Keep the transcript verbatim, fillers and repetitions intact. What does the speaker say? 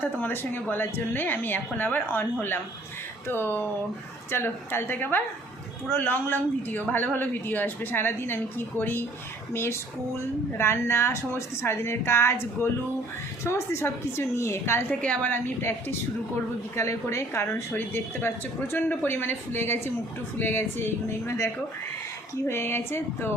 তোমাদের সঙ্গে বলার জন্যই আমি এখন আবার অন হলাম। তো চলো, কাল থেকে আবার পুরো long long video, ভালো ভালো ভিডিও আসবে। সারাদিন আমি কি করি, মেয়ের স্কুল, রান্না, সমস্ত সারাদিনের কাজ, গোলু, সমস্ত সব কিছু নিয়ে কাল থেকে আবার আমি প্র্যাকটিস শুরু করব বিকালে করে। কারণ শরীর দেখতে পাচ্ছ প্রচণ্ড পরিমাণে ফুলে গেছে, মুখটা ফুলে গেছে, এইগুলো এইগুলো দেখো কি হয়ে গেছে। তো।